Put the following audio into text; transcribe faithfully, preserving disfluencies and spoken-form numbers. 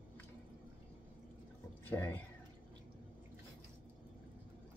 Okay.